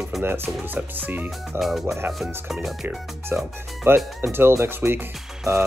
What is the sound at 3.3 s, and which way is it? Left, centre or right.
Speech, right.